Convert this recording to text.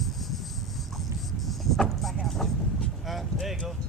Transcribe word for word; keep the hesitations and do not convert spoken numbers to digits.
If I have to. Huh? There you go.